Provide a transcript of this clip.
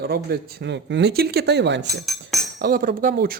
Роблять, ну, не тільки тайванці. Але проблема у чому?